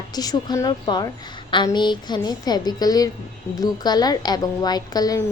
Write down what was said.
শুকানোর পর আমি এখানে ফেভিকলের ব্লু কালার এবং হোয়াইট কালার।